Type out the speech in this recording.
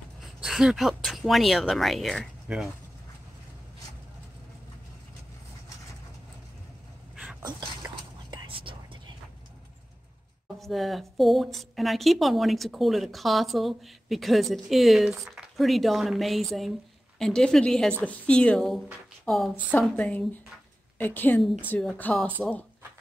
So there are about 20 of them right here. Yeah. Oh, I'm going on one guy's store today. Of the fort, and I keep on wanting to call it a castle because it is pretty darn amazing and definitely has the feel of something akin to a castle.